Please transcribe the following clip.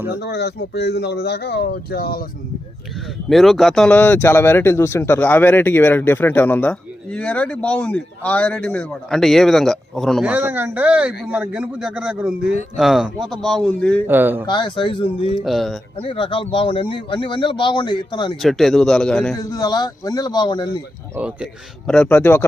ఎంత కూడా కాసి 35-40 దాకా వచ్చే ఆలోచన ఉంది. మీరు గతంలో చాలా వెరైటీలు చూసింటారు, ఆ వెరైటీకి ఈ వెరైటీ డిఫరెంట్ ఏమైనా ఉందా? ఈ వెరైటీ బాగుంది ఆ వెరైటీ మీద కూడా. అంటే ఏ విధంగా ఒక రెండు మాటలు. ఏ విధంగా అంటే ఇప్పుడు మన గెనుపు దగ్గర దగ్గర ఉంది, పూత బాగుంది, కాయ సైజు ఉంది, అన్ని రకాలు బాగున్నాయి. అన్ని వన్నెలు బాగున్నాయి విత్తనానికి. చెట్టు ఎదుగుదల కానీ. ఎదుగుదల వన్నెలు బాగున్నాయి అన్ని. ఓకే, మరి ప్రతి ఒక్క.